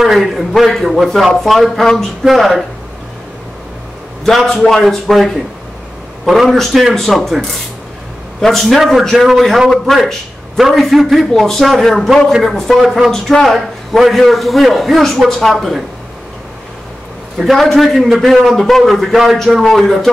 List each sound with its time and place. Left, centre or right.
0.0 s a man's voice: centre
4.5 s a man's voice: centre
17.4 s a man's voice: centre